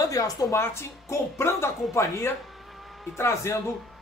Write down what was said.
Em Aston Martin, comprando a companhia e trazendo